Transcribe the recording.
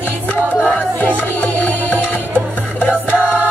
Swobodnie žít. Kdo zná.